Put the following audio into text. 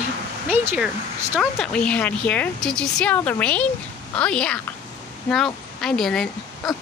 Major storm that we had here. Did you see all the rain? Oh yeah. No, I didn't.